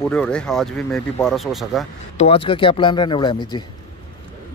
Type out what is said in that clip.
पूरे हो रहे, आज भी मैं भी 1200 हो सका। तो आज का क्या प्लान रहने वाला है अमित जी?